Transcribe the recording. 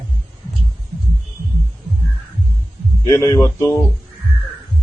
ಏನು ಇವತ್ತು.